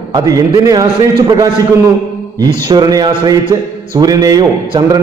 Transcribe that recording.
അത് എന്തിനെ ആശ്രയിച്ച് പ്രകാശിക്കുന്നു? ഈശ്വരനെ ആശ്രയിച്ച്, സൂര്യനെയോ ചന്ദ്രനെയോ.